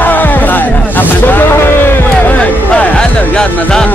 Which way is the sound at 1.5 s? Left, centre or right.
Left.